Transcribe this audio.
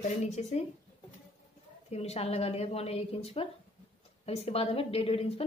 करें नीचे से, तो निशान लगा लिया 0.75 इंच पर। अब इसके बाद हमें 1.5 इंच पर।